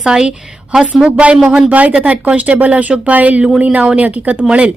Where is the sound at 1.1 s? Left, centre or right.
Right.